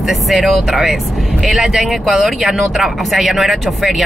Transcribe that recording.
Desde cero otra vez. Él allá en Ecuador ya no trabaja, o sea, ya no era chofer, ya